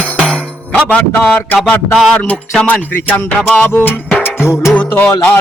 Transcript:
ఖబర్దార్ ఖబర్దార్ ముఖ్యమంత్రి చంద్రబాబు, లూలుతో.